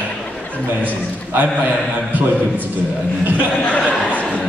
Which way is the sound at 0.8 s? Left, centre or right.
Right.